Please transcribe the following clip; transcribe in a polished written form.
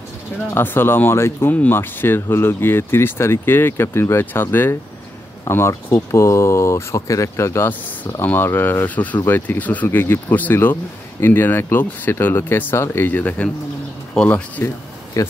আসসালামু আলাইকুম। মার্চের হলো গিয়ে 30 তারিখে ক্যাপ্টেন ভাই ছাদে আমার খুব শখের একটা গাছ আমার শ্বশুর বাড়ি থেকে শ্বশুরকে গিফট করছিল ইন্ডিয়ান এক লোক, সেটা হলো কেসার। এই যে দেখেন ফল আসছে।